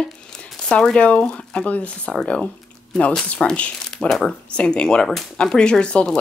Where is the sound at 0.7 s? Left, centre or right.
Centre.